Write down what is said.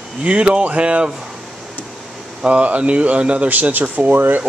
You don't have another sensor for it.